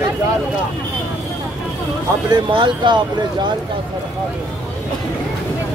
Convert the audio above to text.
जान का, अपने माल का, अपने जान का सदका दो।